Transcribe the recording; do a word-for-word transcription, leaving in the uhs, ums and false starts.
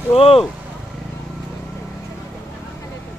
Oh.